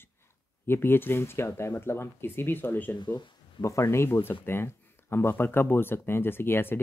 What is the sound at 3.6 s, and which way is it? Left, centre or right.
Speech, left.